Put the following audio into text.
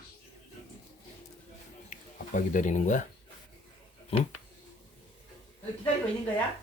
아빠 기다리는 거야? 응? 너 기다리고 있는 거야?